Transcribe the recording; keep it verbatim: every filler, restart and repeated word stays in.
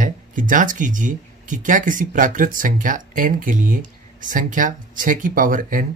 है कि जांच कीजिए कि क्या किसी प्राकृत संख्या n के लिए संख्या छह की पावर n।